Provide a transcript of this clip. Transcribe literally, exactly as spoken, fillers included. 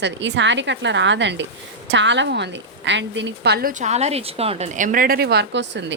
ఈ శారీకి అట్లా రాదండి. చాలా బాగుంది. అండ్ దీనికి పళ్ళు చాలా రిచ్గా ఉంటుంది, ఎంబ్రాయిడరీ వర్క్ వస్తుంది.